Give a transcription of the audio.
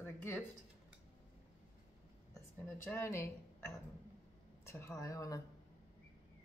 The gift. It's been a journey to high honor.